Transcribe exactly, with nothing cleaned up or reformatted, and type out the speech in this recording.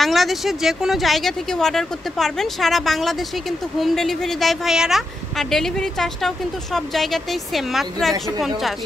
বাংলাদেশের যে কোনো জায়গা থেকে অর্ডার করতে পারবেন। সারা বাংলাদেশে কিন্তু হোম ডেলিভারি দেয় ভাইয়ারা, আর ডেলিভারি চার্জটাও কিন্তু সব জায়গাতেই সেম, মাত্র একশো পঞ্চাশ।